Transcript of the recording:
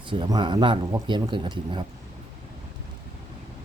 เสือมหาอำนาจหลวงพ่อเพี้ยนวัดเกิดกฐินนะครับ